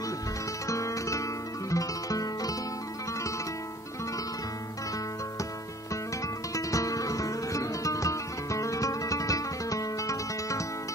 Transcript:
(no speech)